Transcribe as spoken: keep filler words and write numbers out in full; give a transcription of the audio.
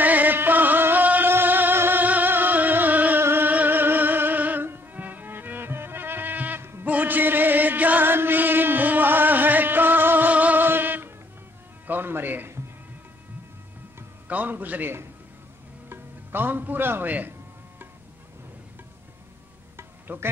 पाण। बूझ रे ज्ञानी मुआ है कौन? कौन मरे, कौन गुजरे, कौन पूरा होए? तो।